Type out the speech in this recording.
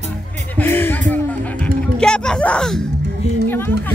¿Qué pasó?